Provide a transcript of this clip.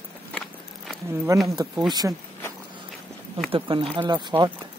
In one of the portion of the Panhala Fort.